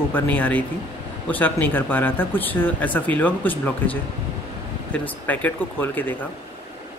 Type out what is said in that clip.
ऊपर नहीं आ रही थी, वो शक नहीं कर पा रहा था, कुछ ऐसा फील हुआ कि कुछ ब्लॉकेज है। फिर उस पैकेट को खोल के देखा।